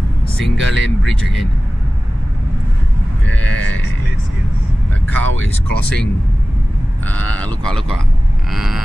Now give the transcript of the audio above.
Single lane bridge again. Okay. The cow is crossing. Look, look.